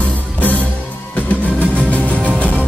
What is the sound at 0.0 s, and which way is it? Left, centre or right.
Music, left.